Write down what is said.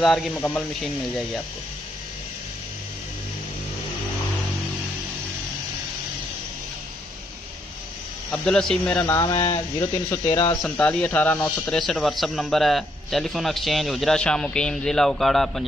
हज़ार की मुकम्मल मशीन मिल जाएगी आपको। अब्दुल हसीब मेरा नाम है। 0313 47 18 963 व्हाट्सअप नंबर है। टेलीफोन एक्सचेंज हुजरा शाह मुकीम, ज़िला ओकाड़ा, पंजाब।